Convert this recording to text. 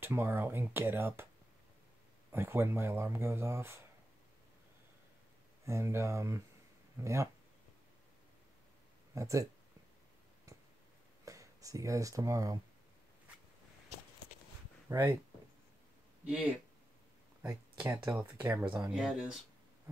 Tomorrow and get up, like when my alarm goes off. And, yeah. That's it. See you guys tomorrow. Right? Yeah. I can't tell if the camera's on yet. Yeah, it is.